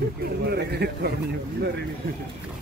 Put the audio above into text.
കുറഞ്ഞു.